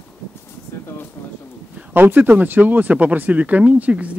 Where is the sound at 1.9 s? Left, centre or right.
Right.